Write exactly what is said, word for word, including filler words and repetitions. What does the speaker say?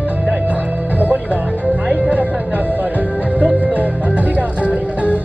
時代、そこにはハイカラさんが集まる一つの街があります。